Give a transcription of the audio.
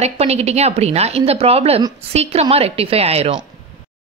Correct பண்ணிக்கிட்டீங்க அப்படின்னா இந்த ப்ராப்ளம் சீக்கிரமாக ரெக்டிஃபை ஆயிரும்.